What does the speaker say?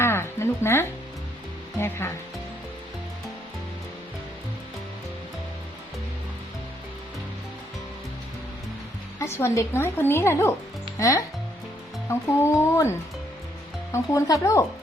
นะลูกนะ เนี่ยค่ะ ส่วนเด็กน้อยคนนี้ล่ะลูกฮะ ทองพูน ทองพูนครับลูก